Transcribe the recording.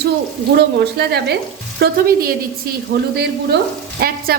কিছু গুঁড়ো মশলা যাবে। প্রথমে দিয়ে দিচ্ছি হলুদের গুঁড়ো, 1 চা।